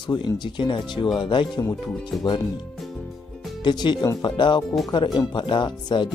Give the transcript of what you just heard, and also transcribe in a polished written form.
So in ji kina cewa za ki mutu ki bar ni. Ta ce, in faɗa ko kar in faɗa, Sadiya?